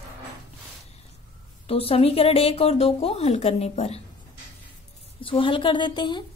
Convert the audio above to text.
तो समीकरण 1 और 2 को हल करने पर इसको हल कर देते हैं।